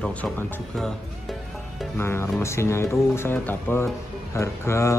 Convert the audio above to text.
Rongsokan juga. Nah, mesinnya itu saya dapat harga